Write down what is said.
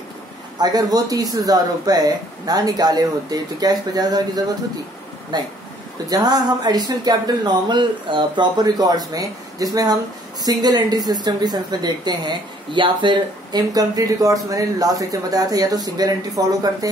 अगर वो 30,000 रुपए ना निकाले होते तो क्या इस 50,000 की जरूरत होती? नहीं। तो जहां हम additional capital normal proper records में, जिसमें हम single entry system के सेंस में देखते हैं, या फिर इनकम्प्लीट रिकॉर्ड्स मैंने लास्ट लेक्चर बताया था, या तो single entry follow करते हैं।